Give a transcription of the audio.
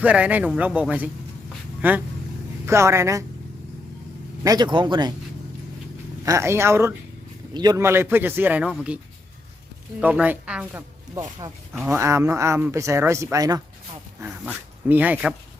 พื่ออะไรนะหนุ่มลองบอกมาสิ ฮะ เพื่อเอาอะไรนะ ไหนเจ้าของคนไหน อ่ะเอ็งเอารถยนต์มาเลยเพื่อจะซื้ออะไรเนาะเมื่อกี้ ตอบหน่อย อาร์มกับเบาะครับ อ๋ออาร์มเนาะอาร์มไปใส่110ไอเนาะ ครับ มามีให้ครับ